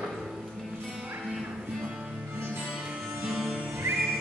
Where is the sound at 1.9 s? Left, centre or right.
Centre.